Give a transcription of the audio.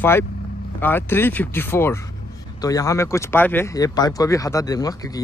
354। तो यहाँ में कुछ पाइप है, ये पाइप को भी हटा दूंगा क्योंकि।